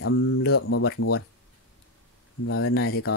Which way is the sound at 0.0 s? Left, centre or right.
Left.